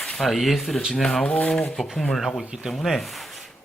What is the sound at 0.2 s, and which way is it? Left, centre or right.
Speech, centre.